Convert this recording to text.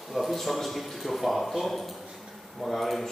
Allora, questi sono le script che ho fatto, magari non.